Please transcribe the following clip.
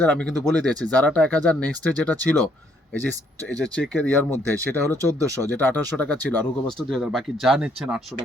আমি কিন্তু বলে দিয়েছি, জারাটা 1000, নেক্সটে যেটা ছিল এই যে চেকের ইয়ার মধ্যে সেটা হলো 1400, যেটা 1800 টাকা ছিল, আর হুগো বসটা 2000, বাকি যা নিচ্ছেন 800 টাকা।